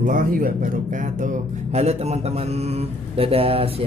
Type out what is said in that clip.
Warahmatullahi wabarakatuh. Halo teman-teman, dadah.